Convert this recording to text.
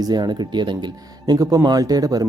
വിസയാണ് കിട്ടിയതെങ്കിൽ നിങ്ങൾക്കിപ്പോൾ മാൾട്ടയുടെ